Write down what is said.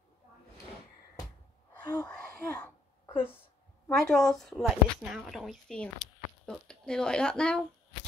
Oh yeah, because my drawers look like this now. I don't really see them, but they look like that now.